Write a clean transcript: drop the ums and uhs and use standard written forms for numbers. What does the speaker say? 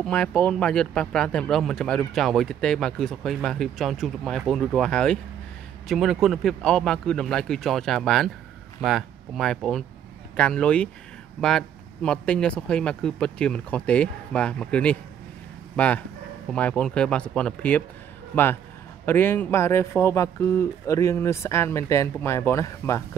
ម៉ែបងបាទយកប៉ះប្រាតែម្ដងមិនចាំបាច់រៀបចំអ្វីទៀតទេបាទគឺសុខេងបាទរៀបចំជូនពុកម៉ែបងប្អូនរួចរាល់ហើយជាមួយនឹងគុណភាពល្អបាទគឺតម្លៃគឺចរចាបានបាទពុកម៉ែបងប្អូនកាន់លុយបាទមកទិញនៅសុខេងបាទគឺពិតជាមិនខុសទេបាទមកគ្រឿងនេះបាទពុកម៉ែបងប្អូនឃើញបាទសោភ័ណភាពបាទរៀងបាទ Refo បាទគឺរៀងនៅស្អាតមែនតែនពុកម៉ែបងប្អូនណាបាទ។